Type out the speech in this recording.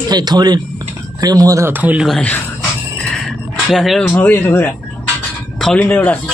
ଏ thumbnail, ଏ ମୁହଁ ଦେଖ, thumbnail କରା। ମୁହଁ ଥମ୍ବନେଲ୍ एउटा।